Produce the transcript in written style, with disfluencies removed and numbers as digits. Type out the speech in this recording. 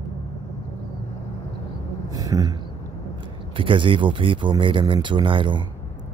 Because evil people made him into an idol.